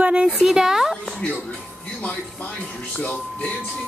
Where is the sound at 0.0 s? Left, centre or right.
Centre.